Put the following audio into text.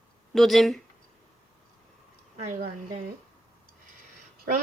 노잼. 아, 이거 안 되네.